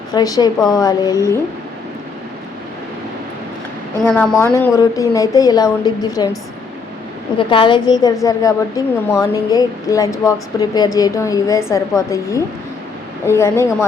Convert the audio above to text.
Fresh అయిపోవాలి వెళ్ళి. ఇంకా నా మార్నింగ్ రొటీన్ అయితే ఇలా ఉండిద్ది ఫ్రెండ్స్. ఇంకా కాలేజీలు తెరిచారు కాబట్టి ఇంకా మార్నింగే lunch box prepare చేయడం ఇవే సరిపోతాయి. ఇవన్నీ ఇంకా.